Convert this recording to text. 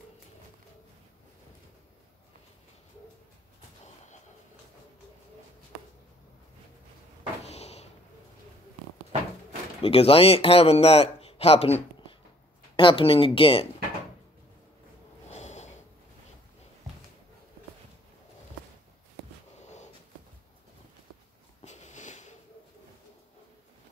Because I ain't having that happening again.